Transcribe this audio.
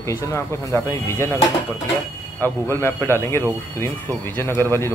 Location मैं आपको समझाता हूँ, विजयनगर में पड़ती है। आप गूगल मैप पे डालेंगे रॉक्स क्रीम्स तो विजयनगर वाली।